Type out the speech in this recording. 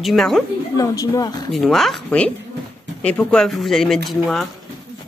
Du marron? Non, du noir. Du noir, oui. Et pourquoi vous allez mettre du noir?